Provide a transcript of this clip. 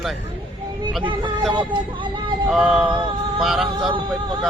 नाही. आम्ही फक्त 12,000 रुपये पगार.